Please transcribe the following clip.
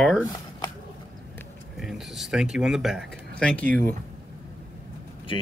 Card. And says thank you on the back. Thank you,